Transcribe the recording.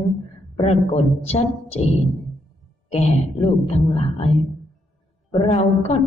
ปรากฏชัดเจน แก่ลูกทั้งหลาย เราก็